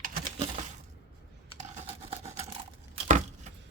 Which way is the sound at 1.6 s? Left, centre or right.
Right.